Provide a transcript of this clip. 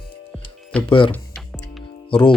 Тепер roll.